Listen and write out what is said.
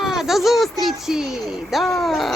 До зустрічі! Да.